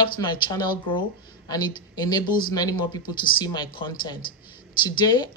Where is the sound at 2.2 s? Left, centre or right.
Left.